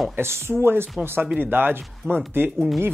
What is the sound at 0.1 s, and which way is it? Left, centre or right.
Speech, right.